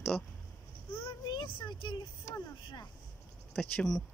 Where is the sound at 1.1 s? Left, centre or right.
Left.